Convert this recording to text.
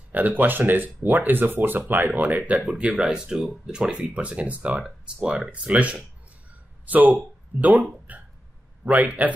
And the question is, what is the force applied on it that would give rise to the 20 feet per second square acceleration? So don't write F.